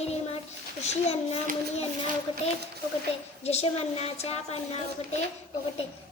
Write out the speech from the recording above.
మాట. ఋషి అన్న ముని అన్న ఒకటే ఒకటే, జషమన్న చేప అన్న ఒకటే ఒకటే.